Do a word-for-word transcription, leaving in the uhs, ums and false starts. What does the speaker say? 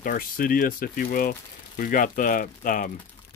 Darth Sidious, if you will. We've got the um,